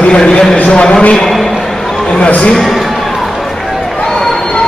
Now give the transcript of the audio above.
Guilherme Giovannoni en Brasil.